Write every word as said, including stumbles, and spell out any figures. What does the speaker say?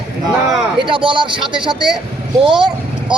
এটা বলার সাথে সাথে ওর।